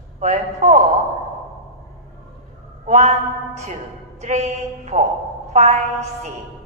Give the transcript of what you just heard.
1, 4, 1, 2, 3, 4, 5, 6.